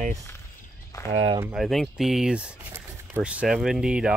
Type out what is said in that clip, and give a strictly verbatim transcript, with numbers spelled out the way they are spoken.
Nice. Um, I think these were seventy dollars.